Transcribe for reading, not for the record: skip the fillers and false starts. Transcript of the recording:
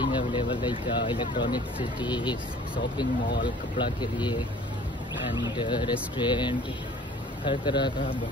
Available like electronic city, shopping mall, कपड़ा के लिए एंड रेस्टोरेंट, हर तरह का।